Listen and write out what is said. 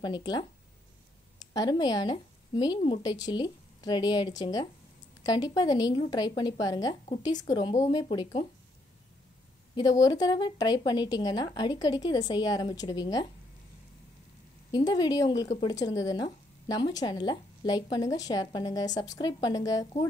பண்ணிக்கலாம். அருமையான மீன் முட்டை சில்லி ரெடி ஆயிடுச்சுங்க. கண்டிப்பாக இதை நீங்களும் ட்ரை பண்ணி பாருங்கள். குட்டீஸ்க்கு ரொம்பவுமே பிடிக்கும். இதை ஒரு தடவை ட்ரை பண்ணிட்டீங்கன்னா அடிக்கடிக்கு இதை செய்ய ஆரம்பிச்சிடுவீங்க. இந்த வீடியோ உங்களுக்கு பிடிச்சிருந்ததுன்னா நம்ம சேனலை லைக் பண்ணுங்கள், ஷேர் பண்ணுங்கள், சப்ஸ்கிரைப் பண்ணுங்கள். கூட